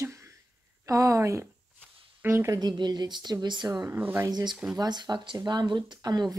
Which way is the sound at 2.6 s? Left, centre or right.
Right.